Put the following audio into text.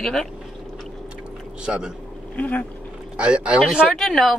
Give it? 7. Okay. I only It's hard to know.